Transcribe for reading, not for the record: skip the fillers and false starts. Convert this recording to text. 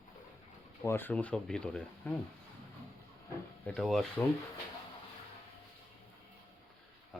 Washroom সব ভিতরে। হ্যাঁ, এটা ওয়াশরুম।